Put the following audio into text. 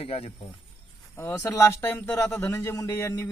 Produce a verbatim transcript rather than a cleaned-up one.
की अजित पवार? अ, sir, last time तर आता धनंजय मुंडे यांनी.